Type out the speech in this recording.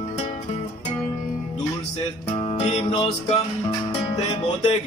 Dulces himnos cantemos de